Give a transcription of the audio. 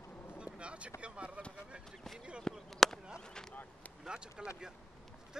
तो मीनार छक्के मार रहा, मैं कहा, यकीन नहीं हो रहा मीनार छक्का लग गया।